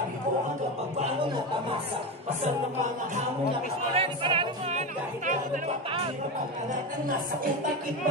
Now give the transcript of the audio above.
Ko hanggang pagbangon na tamasa. Pasan ng mga hamon na Sulit, panalo mo ha, nakapunta ako 200. Ang nasa utak.